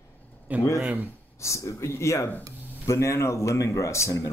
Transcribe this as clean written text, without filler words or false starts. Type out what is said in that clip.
In the room. Yeah, banana lemongrass cinnamon.